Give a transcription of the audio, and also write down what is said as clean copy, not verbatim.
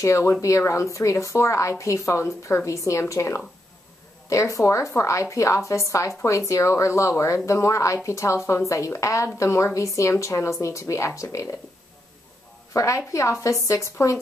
Would be around 3 to 4 IP phones per VCM channel. Therefore, for IP Office 5.0 or lower, the more IP telephones that you add, the more VCM channels need to be activated. For IP Office 6.0